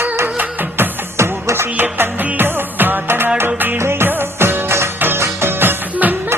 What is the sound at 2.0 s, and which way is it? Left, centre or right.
Music, right.